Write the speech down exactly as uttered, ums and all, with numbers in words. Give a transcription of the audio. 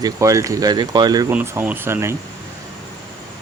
যে কয়েল ঠিক আছে, কয়েলের কোনো সমস্যা নেই।